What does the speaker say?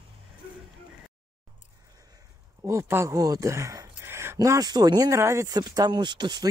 О, погода. Ну а что, не нравится, потому что